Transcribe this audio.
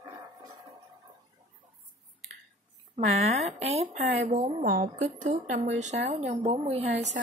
Mã F241, kích thước 56 x 42 cm.